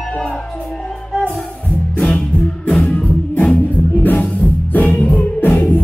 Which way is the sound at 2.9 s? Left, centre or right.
Left.